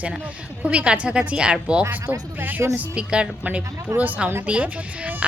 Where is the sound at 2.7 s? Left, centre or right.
Right.